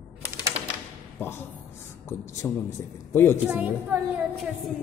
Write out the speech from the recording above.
కొంచెంలో మిస్ అయిపోయింది, పోయి వచ్చేసింది. వచ్చేసింది.